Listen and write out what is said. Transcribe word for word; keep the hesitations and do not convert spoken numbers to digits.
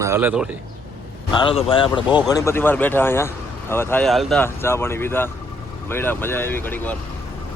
હાલે થોડી. હાલો તો ભાઈ, આપણે બહુ ઘણી બધી વાર બેઠા અહીંયા. હવે થાય હાલતા, ચા પાણી પીધા, મળ્યા, મજા આવી ઘડીક વાર.